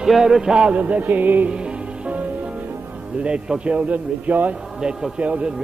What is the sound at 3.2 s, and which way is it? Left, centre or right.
A man's voice, right.